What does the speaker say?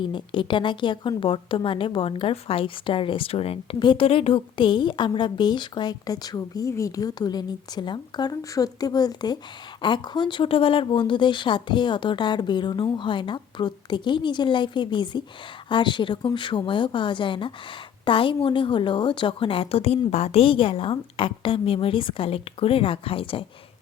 এটা নাকি এখন বর্তমানে বনগাঁর 5 স্টার রেস্টুরেন্ট। ভেতরে ঢুকতেই আমরা বেশ কয়েকটা ছবি ভিডিও তুলে নিচ্ছিলাম, কারণ সত্যি বলতে এখন ছোটোবেলার বন্ধুদের সাথে অতটা আর বেরোনোও হয় না, প্রত্যেকেই নিজের লাইফে বিজি, আর সেরকম সময়ও পাওয়া যায় না। তাই মনে হলো যখন এতদিন বাদেই গেলাম একটা মেমোরিজ কালেক্ট করে রাখাই যায়।